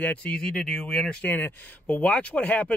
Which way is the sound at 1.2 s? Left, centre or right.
Left.